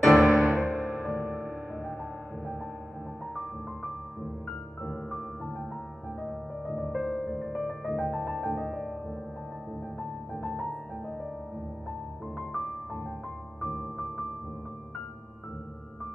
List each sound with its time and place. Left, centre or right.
0.0 s music: centre
0.4 s music: centre
0.9 s music: right
6.8 s music: centre
8.4 s music: centre
10.4 s music: centre
13.7 s music: centre